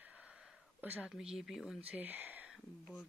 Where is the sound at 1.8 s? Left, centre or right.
Right.